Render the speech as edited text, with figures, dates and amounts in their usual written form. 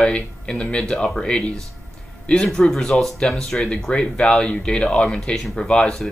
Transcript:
in the mid to upper 80s. These improved results demonstrated the great value data augmentation provides to the